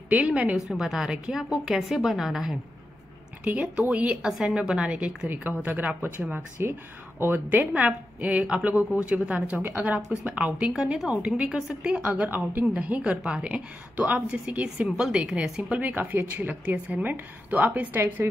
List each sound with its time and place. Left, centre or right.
0.1 s a woman's voice: centre
0.7 s a woman's voice: centre
1.6 s a woman's voice: centre
3.4 s a woman's voice: centre
10.7 s a woman's voice: centre
12.5 s a woman's voice: right
15.7 s a woman's voice: right